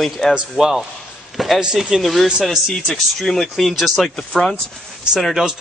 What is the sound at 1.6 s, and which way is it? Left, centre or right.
Speech, centre.